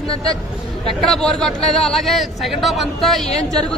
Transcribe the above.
అంటే ఎక్కడ బోర్ కొట్టలేదు. అలాగే సెకండ్ హాఫ్ అంతా ఏం జరుగుతుంది.